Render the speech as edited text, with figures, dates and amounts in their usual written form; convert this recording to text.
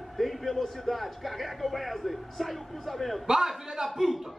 Tem velocidade, carrega o Wesley, sai o cruzamento. Vai, filha da puta!